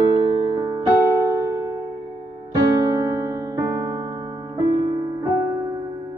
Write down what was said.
(no speech)